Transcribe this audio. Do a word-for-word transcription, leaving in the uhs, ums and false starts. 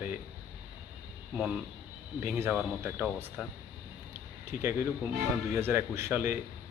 মন ভেঙে যাওয়ার মতো একটা অবস্থা। ঠিক একই রকম দুই হাজার একুশ সালে।